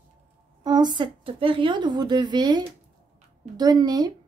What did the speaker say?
En cette période, vous devez donner